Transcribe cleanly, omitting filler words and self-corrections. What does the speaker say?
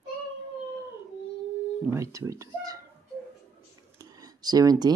Wait, wait, wait. 17.